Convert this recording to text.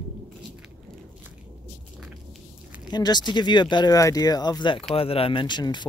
And just to give you a better idea of that car that I mentioned